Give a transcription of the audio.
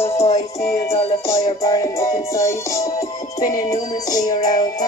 I feel all the fire burning up inside, spinning numerously around.